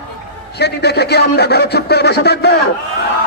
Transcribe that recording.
সেটি দেখে কি আমরা ঘরে চুপ করে বসে থাকবো?